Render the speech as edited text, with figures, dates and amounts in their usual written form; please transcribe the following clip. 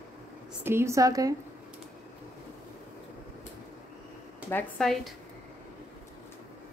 Sleeves आ गए, back side.